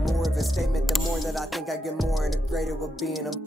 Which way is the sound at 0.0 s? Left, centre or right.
Centre.